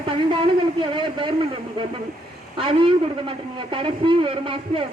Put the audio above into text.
12 ஆண்டுகளுக்கு ஏதோ ஒரு கவர்மெண்ட் உங்களுக்கு வந்தது, அதையும் கொடுக்க மாட்டேங்க. கடைசி ஒரு மாசத்துல.